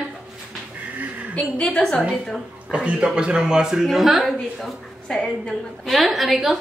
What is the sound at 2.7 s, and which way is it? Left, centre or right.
A man's voice, centre.